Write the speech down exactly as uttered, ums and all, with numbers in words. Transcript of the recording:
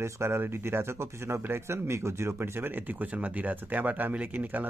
Square already दिइरहेको छ। Coefficient of reaction मीको zero point seven यति क्वेसनमा दिइरहेको छ। त्यहाँबाट हामीले के निकाल्न।